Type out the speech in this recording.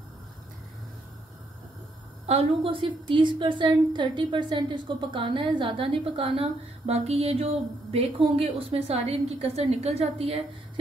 आलू को सिर्फ 30% 30% इसको पकाना है, ज़्यादा नहीं पकाना। बाकी ये जो बेक होंगे उसमें सारी इनकी कसर निकल जाती है।